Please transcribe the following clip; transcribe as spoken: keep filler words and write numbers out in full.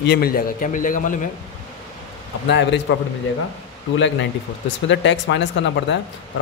ये मिल जाएगा। क्या मिल जाएगा मालूम है? अपना एवरेज प्रॉफिट मिल जाएगा to lakh ninety four. तो इसमें तो टैक्स माइनस करना पड़ता है। और।